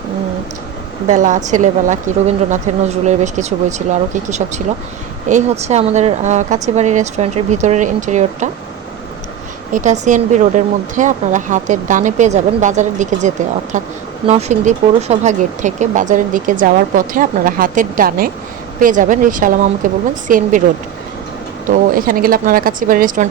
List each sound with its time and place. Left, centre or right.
1.0 s speech: right
9.7 s speech: right
21.9 s speech: right